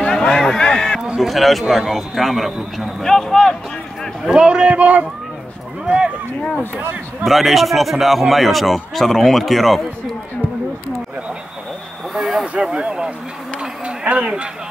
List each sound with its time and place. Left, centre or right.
0.0 s a sound: centre
1.2 s a man's voice: centre
3.0 s speech: centre
4.3 s a man's voice: right
6.8 s speech: right
7.2 s a man's voice: centre
12.2 s speech: centre
12.5 s a man's voice: right
13.6 s a sound: right